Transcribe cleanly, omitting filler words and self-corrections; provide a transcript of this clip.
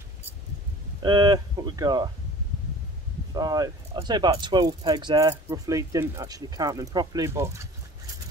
What we got? 5, I'd say about 12 pegs there, roughly. Didn't actually count them properly, but